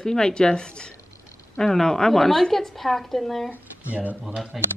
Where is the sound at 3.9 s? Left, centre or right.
Right.